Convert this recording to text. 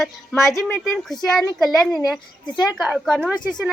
माझी मैत्रीण खुशी आणि कल्याणीने तिचे कॉन्व्हर्सेशन.